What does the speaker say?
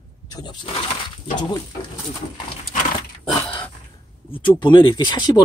전혀 없어요. 이쪽은 이쪽 보면 이렇게 샤시.